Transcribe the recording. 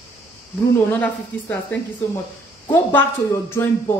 Bruno, another 50 stars. Thank you so much. Go back to your drawing board.